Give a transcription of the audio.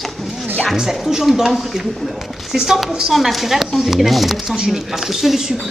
Qui accepte tout genre d'encre et de couleur. C'est 100% naturel, sans aucune interruption chimique, parce que c'est le sucre.